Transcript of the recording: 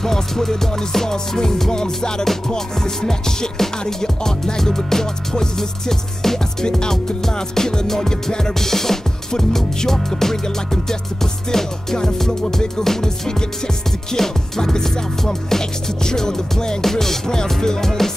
Bombs, put it on his arm, swing bombs out of the park and smack shit out of your art, lagging with darts, poisonous tips. Yeah, I spit alkalines, killing all your battery talk. For New York, I bring it like I'm destined, but still got a flow of bigger hooters, we get tested to kill. Like the South, I'm extra trill, the bland grills, Brownsville, homie.